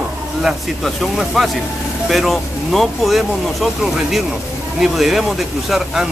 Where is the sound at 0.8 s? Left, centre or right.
Centre.